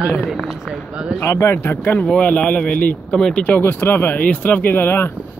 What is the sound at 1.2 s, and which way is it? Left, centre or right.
Speech, left.